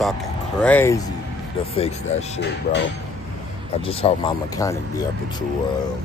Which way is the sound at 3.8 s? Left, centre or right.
Centre.